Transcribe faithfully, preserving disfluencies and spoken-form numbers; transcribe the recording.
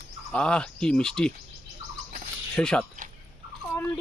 আহ কি মিষ্টি, সেই স্বাদ। কম।